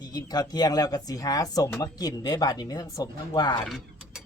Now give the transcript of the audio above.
สิกินข้าวเที่ยงแล้วก็สิหาส้มมากินเด้ บาดนี้มีทั้งส้มทั้งหวาน